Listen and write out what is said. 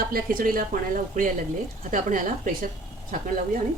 आपल्या खिचडीला पाण्याला उकळी यायला लागले. आता आपण याला प्रेशर झाकण लावूया आणि.